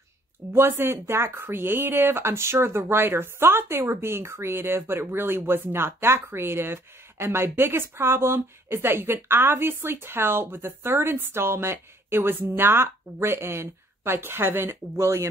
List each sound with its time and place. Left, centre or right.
0.5 s speech: right